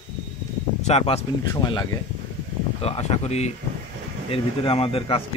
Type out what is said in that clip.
4-5 minute সময় লাগে। তো আশা করি এর ভিতরে আমাদের কাজটি।